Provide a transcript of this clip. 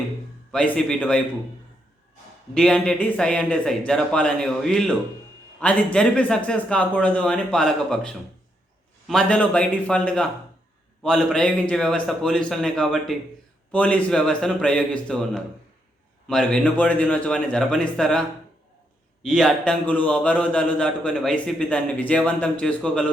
YCP ఇటువైపు D అంటే D, సై అంటే సై జరపాలని వీళ్ళు, అది జరిపి సక్సెస్ కాకూడదు అని పాలకపక్షం. మధ్యలో బై డిఫాల్ట్గా వాళ్ళు ప్రయోగించే వ్యవస్థ పోలీసులనే కాబట్టి పోలీసు వ్యవస్థను ప్రయోగిస్తూ ఉన్నారు. మరి వెన్నుపోటు దినోత్సవాన్ని జరపనిస్తారా? ఈ అడ్డంకులు అవరోధాలు దాటుకొని వైసీపీ దాన్ని విజయవంతం చేసుకోగలుగుతుందా?